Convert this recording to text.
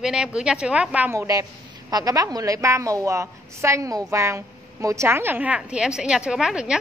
Bên em cứ nhặt cho các bác ba màu đẹp, hoặc các bác muốn lấy ba màu xanh, màu vàng, màu trắng chẳng hạn thì em sẽ nhặt cho các bác được nhé.